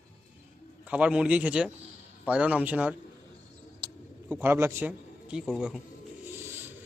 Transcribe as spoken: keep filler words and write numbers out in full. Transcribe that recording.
খাবার মুরগি খেয়েছে, পায়রাও নামছে না আর, খুব খারাপ লাগছে, কী করবো এখন।